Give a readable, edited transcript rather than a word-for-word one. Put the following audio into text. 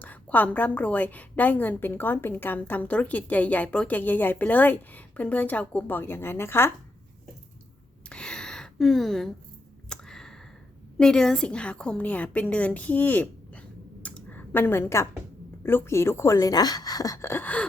ความร่ำรวยได้เงินเป็นก้อนเป็นกำทำธุรกิจใหญ่ๆ โปรเจกต์ใหญ่ ๆ ไปเลย เพื่อนๆชาวกลุ่มบอกอย่างนั้นนะคะ ในเดือนสิงหาคมเนี่ยเป็นเดือนที่ มันเหมือนกับ ลูกผีลูกคนเลยนะ